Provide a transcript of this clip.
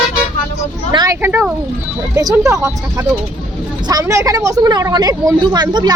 না, এখানটা পেছনটা হচকা খাবে ও। সামনে এখানে বসুক না, ওর অনেক বন্ধু বান্ধবী।